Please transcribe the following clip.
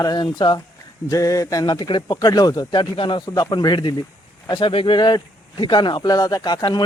महाराजांचा जे त्यांना तिकडे पकडलं होतं त्या ठिकाणावर सुद्धा आपण भेट दिली. अशा वेगवेगळ्या ठिकाणं आपल्याला त्या काकांमुळे.